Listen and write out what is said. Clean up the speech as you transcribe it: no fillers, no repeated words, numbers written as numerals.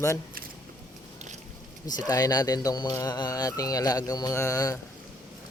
Man. Bisitahin natin tong mga ating alagang mga.